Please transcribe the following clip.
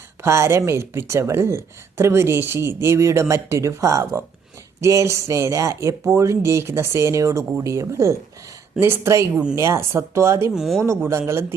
ഭാരമേൽപ്പിച്ചവൾ. ത്രിപുരേശി ദേവിയുടെ മറ്റൊരു ഭാവം. ജയത്സ്നേന എപ്പോഴും ജയിക്കുന്ന സേനയോട് കൂടിയവൾ. നിസ്ത്രൈഗുണ്യ സത്വാദി മൂന്ന് ഗുണങ്ങളും.